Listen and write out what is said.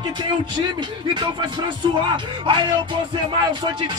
Que tem um time, então faz François. Aí eu vou Zemar, eu sou de.